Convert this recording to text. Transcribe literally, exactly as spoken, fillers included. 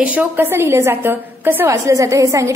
Ratio कसं लिहिलं जातं, कसं वाचलं जातं हे सांगितलं.